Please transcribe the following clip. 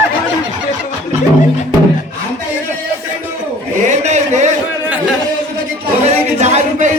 అంత ఏంటండి? ఒకరికి జారిపోయింది.